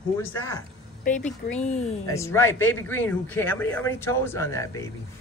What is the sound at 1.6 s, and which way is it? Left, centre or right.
Speech, centre.